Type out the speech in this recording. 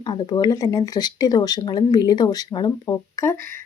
അതുപോലെ തന്നെ ദൃഷ്ടിദോഷങ്ങളും വിളിദോഷങ്ങളും ഒക്കെ.